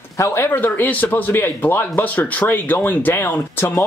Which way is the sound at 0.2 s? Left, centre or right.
Left.